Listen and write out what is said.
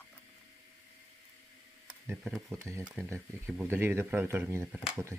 Не перепутай, як він так, який був де лівий, де правий, теж мені не перепутай.